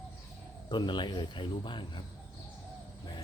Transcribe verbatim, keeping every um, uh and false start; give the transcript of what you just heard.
ต้นอะไรเอ่ยใครรู้บ้างครับ นะ